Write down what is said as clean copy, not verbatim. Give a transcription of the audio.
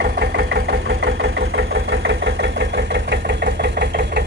(no speech)